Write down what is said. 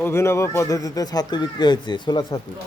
অভিনব পদ্ধতিতে ছাতু বিক্রি হচ্ছে, ছোলা ছাতু।